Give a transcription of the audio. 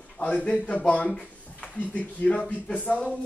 Але Дельта Банк і Текіра підписали.